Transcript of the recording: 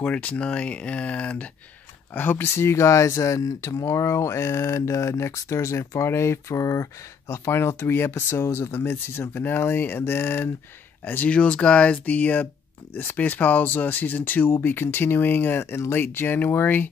Recorded tonight, and I hope to see you guys tomorrow and next Thursday and Friday for the final 3 episodes of the mid-season finale. And then, as usual, guys, the SpacePals season 2 will be continuing in late January.